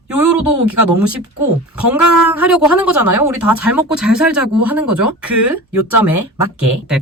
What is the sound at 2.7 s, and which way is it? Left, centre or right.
Speech, right.